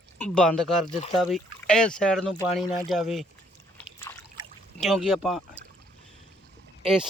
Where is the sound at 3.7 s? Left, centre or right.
Centre.